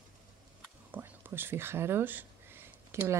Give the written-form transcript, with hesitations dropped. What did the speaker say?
Bueno, pues fijaros qué